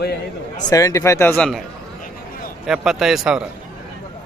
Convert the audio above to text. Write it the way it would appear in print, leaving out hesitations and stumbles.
75,000, 75,000.